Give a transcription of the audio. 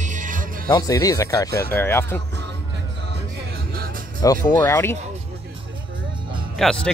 Don't see these at car shows very often. 04 Audi. Got a sticker.